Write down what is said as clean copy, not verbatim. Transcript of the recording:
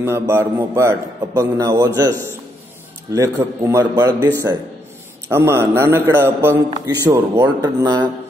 12મો પાઠ, અપંગના ઓજસ, લેખક કુમારપાળ દેસાઈ. આમાં નાનકડા અપંગ કિશોર વોલ્ટરના